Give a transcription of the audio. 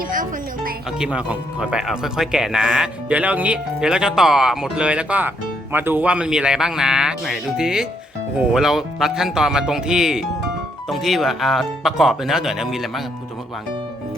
เอาของหนูไป เอาคลิปมาของขอไปเอาค่อยๆแกะนะ เดี๋ยวเราอย่างนี้ เดี๋ยวเราจะต่อหมดเลยแล้วก็มาดูว่ามันมีอะไรบ้างนะ ไหนดูสิโอ้โหเรารัดขั้นตอนมาตรงที่แบบประกอบเลยนะเดี๋ยวนะมีอะไรบ้างพูดสมมติวาง